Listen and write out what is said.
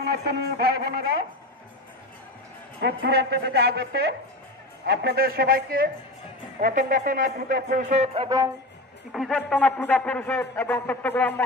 সনাতনী ভাই বোনেরা, দূর দূরান্ত থেকে আগত আপনাদের সবাইকে পতেঙ্গা থানা পূজা পরিষদ এবং ইপিজেড থানা পূজা পরিষদ এবং চট্টগ্রাম।